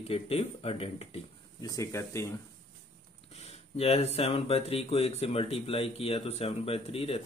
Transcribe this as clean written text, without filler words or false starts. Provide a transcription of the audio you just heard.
Identity जिसे कहते हैं। जैसे 7/3 को एक से मल्टीप्लाई किया तो 7/3 रहता।